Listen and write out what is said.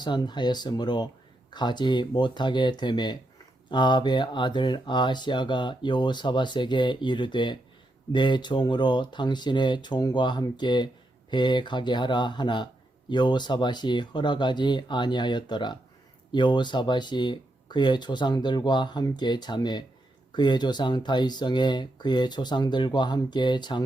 하산하였으므로 가지 못하게 되매 아합의 아들 아하시야가 여호사밧에게 이르되 내 종으로 당신의 종과 함께 배에 가게 하라 하나 여호사밧이 허락하지 아니하였더라. 여호사밧이 그의 조상들과 함께 자매 그의 조상 다윗성에 그의 조상들과 함께.